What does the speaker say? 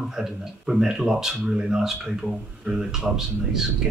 We've had in it. We've met lots of really nice people through the clubs and these.